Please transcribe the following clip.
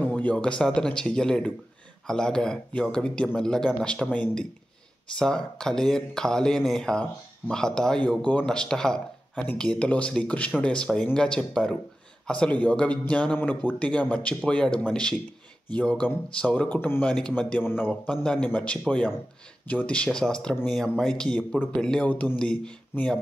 యోగ సాధన చెయ్యలేడు. అలాగా యోగ విద్య మెల్లగా నష్టమైంది. స కాలేనేహ మహతా యోగో నష్టః అని గీతలో శ్రీకృష్ణుడే స్వయంగా చెప్పారు. అసలు యోగ విజ్ఞానమును పూర్తిగా మర్చిపోయాడు మనిషి. యోగం సౌర కుటుంబానికి మధ్య ఉన్న ఒప్పందాన్ని మర్చిపోయాం. జ్యోతిష్య శాస్త్రం మీ అమ్మాయికి ఎప్పుడు పెళ్ళి అవుతుంది, మీ